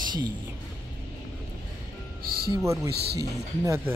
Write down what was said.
See. See what we see. Nothing.